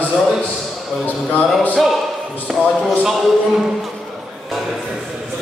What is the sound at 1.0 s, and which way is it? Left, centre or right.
Speech, left.